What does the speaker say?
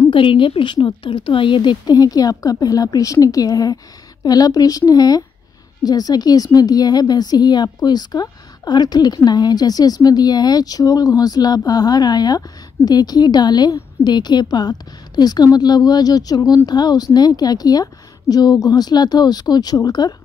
हम करेंगे प्रश्नोत्तर। तो आइए देखते हैं कि आपका पहला प्रश्न क्या है। पहला प्रश्न है, जैसा कि इसमें दिया है वैसे ही आपको इसका अर्थ लिखना है। जैसे इसमें दिया है, छोड़ घोंसला बाहर आया, देखी डाले देखे पात। तो इसका मतलब हुआ जो चुरगुन था उसने क्या किया, जो घोंसला था उसको छोड़कर।